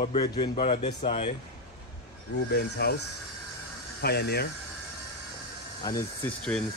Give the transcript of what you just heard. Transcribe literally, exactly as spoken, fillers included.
Our brethren, Brother Desai, Ruben's house, pioneer, and his sister.